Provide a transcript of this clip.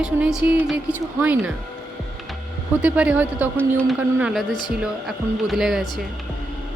শুনেছি যে কিছু হয় না। হতে পারে হয়তো তখন নিয়মকানুন আলাদা ছিল, এখন বদলে গেছে।